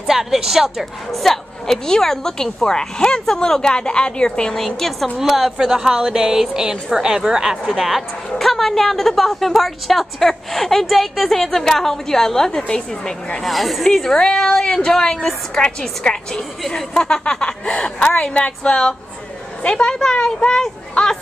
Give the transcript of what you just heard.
Out of this shelter. So, if you are looking for a handsome little guy to add to your family and give some love for the holidays and forever after that, come on down to the Baldwin Park Shelter and take this handsome guy home with you. I love the face he's making right now. He's really enjoying the scratchy, scratchy. All right, Maxwell. Say bye-bye. Bye. Awesome.